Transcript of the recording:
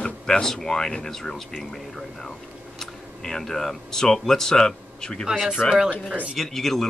The best wine in Israel is being made right now. And so let's, should we give this a try? Swirl it first. You get a little.